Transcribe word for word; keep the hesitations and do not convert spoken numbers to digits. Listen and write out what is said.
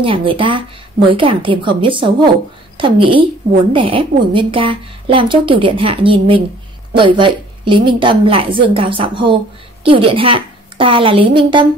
Nhà người ta mới càng thêm không biết xấu hổ, thầm nghĩ muốn đè ép Bùi Nguyên ca, làm cho Cửu Điện Hạ nhìn mình. Bởi vậy, Lý Minh Tâm lại dương cao giọng hô: "Cửu Điện Hạ, ta là Lý Minh Tâm."